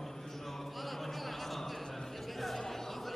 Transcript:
Одержал.